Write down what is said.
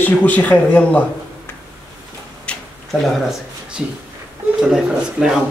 كلشي خير ديال الله. تهلا في راسك، سي تهلا في راسك، الله يعاونك.